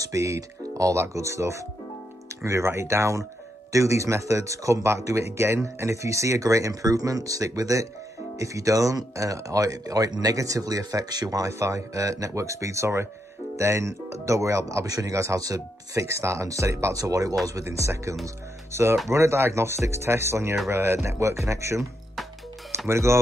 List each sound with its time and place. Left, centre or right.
0.0 s speech: right
14.9 s speech: right
17.6 s speech: right
22.8 s speech: right